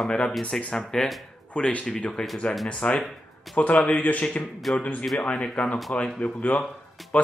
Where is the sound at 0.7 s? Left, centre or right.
Centre.